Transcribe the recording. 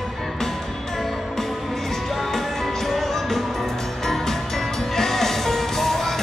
He's driving Jordan. Yeah.